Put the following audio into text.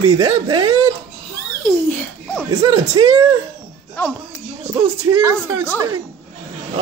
Be that bad? Is that a tear? Oh. Are those tears, RJ?